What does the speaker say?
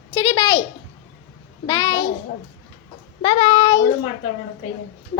ಸರಿ, ಬಾಯ್ ಬಾಯ್ ಬಾಯ್ ಬಾಯ್. ಅವಳು ಮಾಡ್ತಾಳ ನೋಡು ಕೈ.